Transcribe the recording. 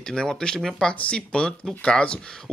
Né, uma testemunha participante do caso.